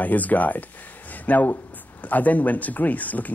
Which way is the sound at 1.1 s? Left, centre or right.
Left.